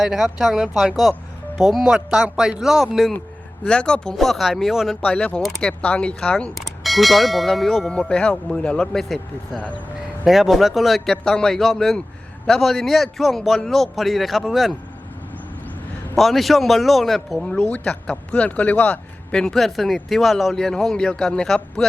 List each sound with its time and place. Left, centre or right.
0.0 s speech: centre
3.6 s speech: centre
5.0 s speech: centre
6.8 s speech: centre
16.1 s speech: centre
17.6 s speech: centre